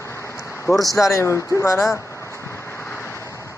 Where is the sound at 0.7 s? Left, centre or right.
Left.